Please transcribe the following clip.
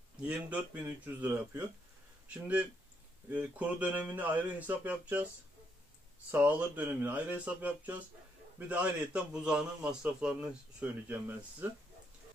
24.300 lira yapıyor. Şimdi kuru dönemini ayrı hesap yapacağız. Sağılır dönemini ayrı hesap yapacağız. Bir de ayrıyetten buzağının masraflarını söyleyeceğim ben size.